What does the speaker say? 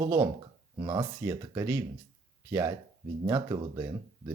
Головоломка. У нас є така рівність. 5 відняти 1.